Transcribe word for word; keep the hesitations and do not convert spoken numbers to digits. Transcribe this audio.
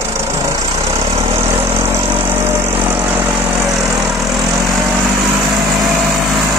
(no speech)